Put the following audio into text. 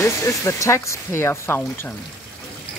This is the taxpayer fountain.